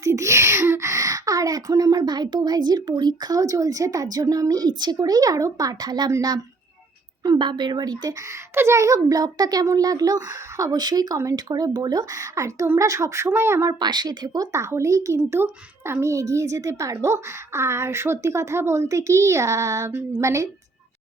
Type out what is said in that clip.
আর এখন আমার ভাইপো ভাইঝির পরীক্ষাও চলছে, তার জন্য আমি ইচ্ছে করেই আরও পাঠালাম না বাপের বাড়িতে। তো যাই হোক, ব্লগটা কেমন লাগলো অবশ্যই কমেন্ট করে বলো। আর তোমরা সবসময় আমার পাশে থেকো, তাহলেই কিন্তু আমি এগিয়ে যেতে পারবো। আর সত্যি কথা বলতে কি, মানে।